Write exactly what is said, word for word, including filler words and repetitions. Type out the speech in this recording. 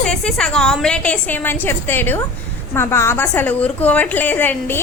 వేసి సగం ఆమ్లెట్ వేసేయమని చెప్తాడు. మా బాబు అసలు ఊరుకోవట్లేదండి.